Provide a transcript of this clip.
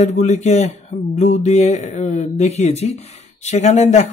গুলিকে ব্লু দিয়ে দেখিয়েছি, সেখানে দেখো।